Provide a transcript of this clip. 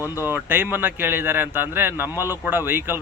ಒಂದು ಟೈಮನ್ನು ಕೇಳಿದ್ದಾರೆ ಅಂತ ಅಂದರೆ ನಮ್ಮಲ್ಲೂ ಕೂಡ ವೆಹಿಕಲ್.